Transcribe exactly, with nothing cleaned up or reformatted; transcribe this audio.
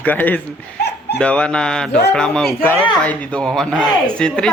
Guys, દવાના ઢોકળામાં ઉકાળો પાઈ દીધો હોવાના છેતરી.